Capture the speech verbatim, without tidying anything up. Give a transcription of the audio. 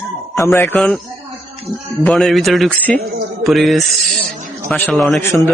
আমরা এখন বনের ভিতরে ঢুকছি। পরিবেশ মাশাআল্লাহ অনেক সুন্দর।